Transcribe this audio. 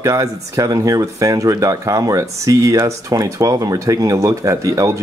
Guys, it's Kevin here with Phandroid.com. We're at CES 2012 and we're taking a look at the LG